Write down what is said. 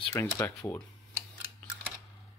Springs back forward.